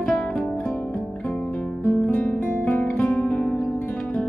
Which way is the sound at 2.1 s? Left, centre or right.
Left.